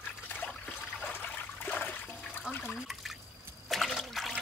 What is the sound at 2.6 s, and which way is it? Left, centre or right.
Liquid, centre.